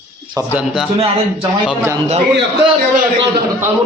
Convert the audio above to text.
সব জানতা। পিছনে আরেক জামাই। সব জানতা। তার।